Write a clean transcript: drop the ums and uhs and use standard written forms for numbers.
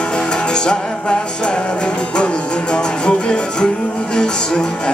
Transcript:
Side by side, and brothers in arms, we'll get through this somehow.